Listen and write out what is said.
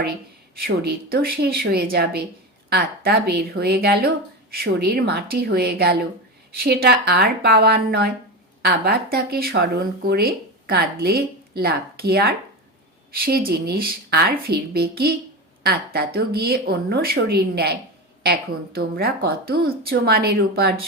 শরীর তো শেষ হয়ে যাবে, আত্মা বের হয়ে গেল, শরীর মাটি হয়ে গেল, সেটা আর পাওয়ার নয়। আবার তাকে স্মরণ করে কাঁদলে লাভ কি আর? সে জিনিস আর ফিরবে কি? আত্মা তো গিয়ে অন্য শরীর নেয়। এখন তোমরা কত উচ্চমানের উপার্জন।